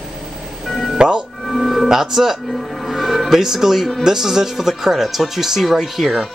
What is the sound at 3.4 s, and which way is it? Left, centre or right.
Speech, centre.